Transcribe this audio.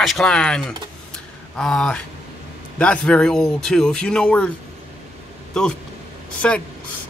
Clan. That's very old too. If you know where those sets